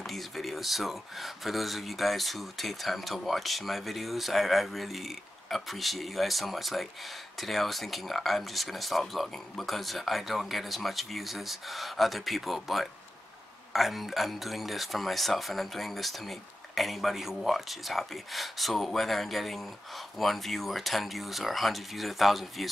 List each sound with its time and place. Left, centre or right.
0.0 s speech: centre